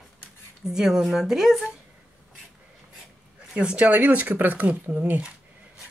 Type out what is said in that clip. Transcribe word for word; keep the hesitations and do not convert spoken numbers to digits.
Сделаю надрезы. Хотела сначала вилочкой проткнуть, но мне